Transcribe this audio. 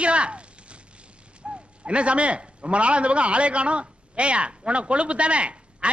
வா. என்ன சாமி, ரொம்ப நாளா இந்த பக்கம் ஆளே காணோம். ஏயா, உனக்கு கொழுப்பு தானே?